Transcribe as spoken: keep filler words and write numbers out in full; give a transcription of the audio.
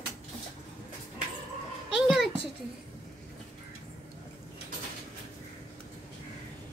எங்க வச்சுட்டு?